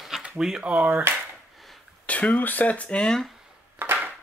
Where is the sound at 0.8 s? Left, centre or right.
Right.